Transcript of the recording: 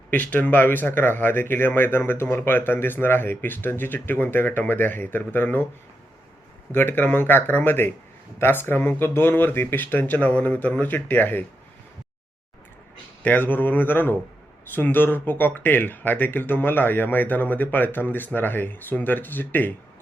Piston 2211 हा देखील या मैदानामध्ये तुम्हाला पळताना दिसणार आहे. पिस्टनची चिठ्ठी कोणत्या गटामध्ये आहे? तर मित्रांनो, गट क्रमांक 11मध्ये तास क्रमांक 2वरती पिस्टनच्या नावानं मित्रांनो चिठ्ठी आहे. त्याचबरोबर मित्रांनो, सुंदर उर्फ कॉकटेल हा देखील तुम्हाला या मैदानामध्ये पळताना दिसणार आहे. सुंदरची चिठ्ठी.